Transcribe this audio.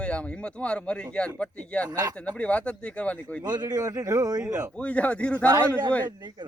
આમ હિંમત હું હારું મરી ગયા ને પટી ગયા ને નહીં તો નબળી વાત જ નહીં કરવાની કોઈ દી. ગોદડી ઓઢીને હોઈ જાવ. ભૂઈ જાવ, ધીરું થવાનું જ હોય. નહીં.